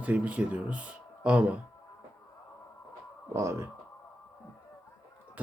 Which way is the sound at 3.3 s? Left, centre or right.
Right.